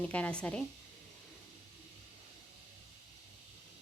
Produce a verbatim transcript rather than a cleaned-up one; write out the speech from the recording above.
దేనికైనా సరే.